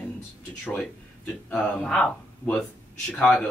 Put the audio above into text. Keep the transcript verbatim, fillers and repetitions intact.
Detroit. De- um, Wow. With Chicago.